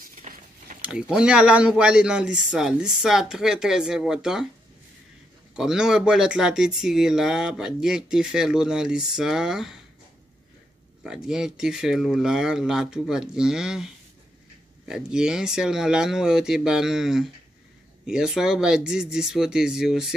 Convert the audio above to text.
E kounye a la nou prale nan lis sa. Lis sa trè trè enpòtan. Kòm nou wè bòlèt la te tire la, pa t gen ki te fè lo nan lis sa. Pa t gen ki te fè lo la, la tou pa t gen. Pa t gen, sèlman la nou wè yo te ba nou. Yè swa yo bay 10 10 pote 0.